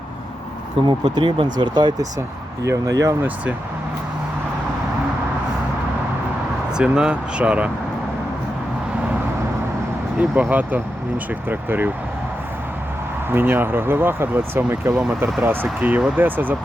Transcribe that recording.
Кому потрібен, звертайтеся, є в наявності. Ціна шара. І багато інших тракторів. Міні-Агро Глеваха, 27 кілометр траси Київ-Одеса.